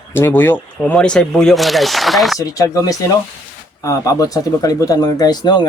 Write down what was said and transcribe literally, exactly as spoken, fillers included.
Ini buyo. Mo ni sa buyo mga guys. Guys, si Richard Gomez ni no. Ah, paabot sa tibuok kalibutan mga guys no.